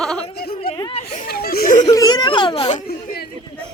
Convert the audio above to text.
কি রে বাবা।